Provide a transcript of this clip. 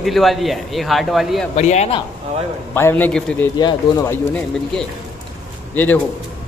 दिल वाली है, एक हार्ट वाली है, बढ़िया है ना भाई? हमने गिफ्ट दे दिया दोनों भाइयों ने मिलके। ये देखो।